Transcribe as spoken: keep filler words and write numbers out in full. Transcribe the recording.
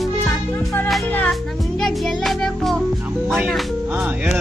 ಸತ್ರು ಪರವಾಗಿಲ್ಲ, ನಮ್ ಇಂಡಿಯಾ ಗೆಲ್ಲೇಬೇಕು. ನಮ್ಮ ಹಾ ಹೇಳ.